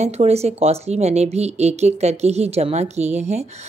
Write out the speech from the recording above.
थोड़े से कॉस्टली मैंने भी एक एक करके ही जमा किए हैं।